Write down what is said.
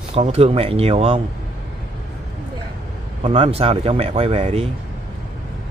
Con có thương mẹ nhiều không? Dạ. Con nói làm sao để cho mẹ quay về đi.